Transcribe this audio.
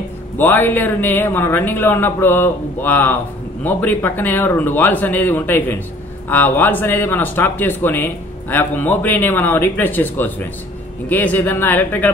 బాయిలర్ని మనం రన్నింగ్లో ఉన్నప్పుడు మోబ్రీ పక్కనే రెండు వాల్స్ అనేది ఉంటాయి ఫ్రెండ్స్. ఆ వాల్స్ అనేది మనం స్టాప్ చేసుకొని ఆ యొక్క మోబ్రీని మనం రీప్లేస్ చేసుకోవచ్చు friends. In case ఏదన్నా ఎలక్ట్రికల్